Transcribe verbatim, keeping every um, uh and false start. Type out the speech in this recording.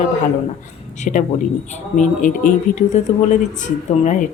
ভালো না, সেটা বলিনি। মেন এই ভিডিওতে তো বলে দিচ্ছি, তোমরা।